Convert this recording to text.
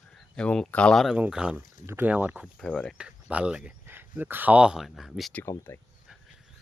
এবং কালার এবং ঘ্রাণ দুটোই আমার খুব ফেভারেট, ভালো লাগে, কিন্তু খাওয়া হয় না, মিষ্টি কম তাই।